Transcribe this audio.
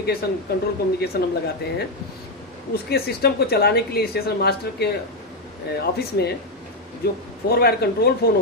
Control communication हम लगाते हैं, उसके सिस्टम को चलाने के लिए स्टेशन मास्टर के ऑफिस में जो 4 wire control phone.